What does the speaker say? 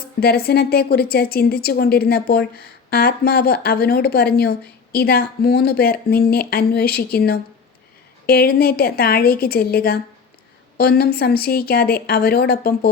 ദർശനത്തെക്കുറിച്ച് ചിന്തിച്ചുകൊണ്ടിരുന്നപ്പോൾ ആത്മാവ് അവനോട് പറഞ്ഞു, ഇതാ 3 പേർ നിന്നെ അന്വേഷിക്കുന്നു. എഴുന്നേറ്റ് താഴേക്ക് ചെല്ലുക. ഒന്നും സംശയിക്കാതെ അവരോടൊപ്പം.